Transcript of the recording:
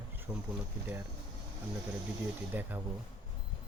সম্পূর্ণ ক্লিয়ার আপনাদের ভিডিওটি দেখাবো।